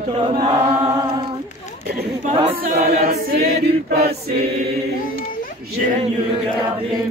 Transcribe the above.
Thomas, du pas salade, c'est du passé. J'ai mieux gardé.